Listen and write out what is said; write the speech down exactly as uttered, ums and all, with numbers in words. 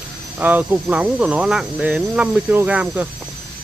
À, cục nóng của nó nặng đến năm mươi ki lô gam cơ.